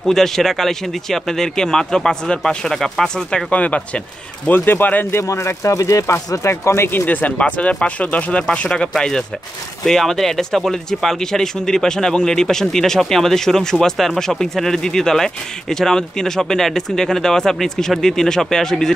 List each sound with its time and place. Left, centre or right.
0.0 s speech: centre
3.4 s speech: left
4.5 s speech: left
6.1 s speech: left
7.1 s speech: left; by 18.9 s centre